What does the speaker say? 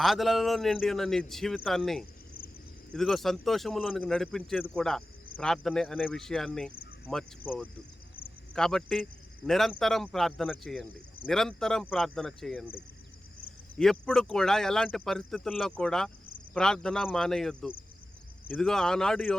బాధలలో నిండి ఉన్న నీ జీవితాన్ని ఇదిగో సంతోషములోనికి నడిపించేది కూడా ప్రార్థనే అనే విషయాన్ని మర్చిపోవద్దు. కాబట్టి నిరంతరం ప్రార్థన చేయండి, నిరంతరం ప్రార్థన చేయండి. ఎప్పుడు కూడా ఎలాంటి పరిస్థితుల్లో కూడా ప్రార్థన మానేయొద్దు. ఇదిగో ఆనాడు.